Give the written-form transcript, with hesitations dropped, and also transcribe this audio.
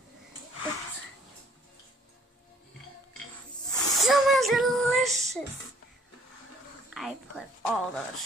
It's so delicious. I put all those.